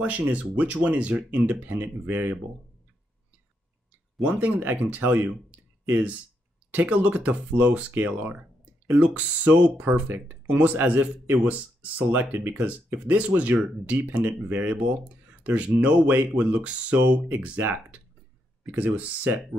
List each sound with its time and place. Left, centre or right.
0.0 s speech: centre
4.2 s speech: centre